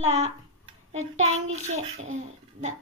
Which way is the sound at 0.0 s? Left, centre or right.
Centre.